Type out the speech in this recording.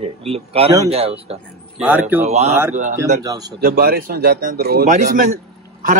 मतलब कारण क्या है उसका? बाहर क्यों, वहाँ बाहर अंदर जब बारिश में जाते हैं तो रोज बारिश में हर।